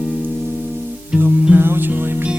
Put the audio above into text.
ลมหนาวโชยปลิ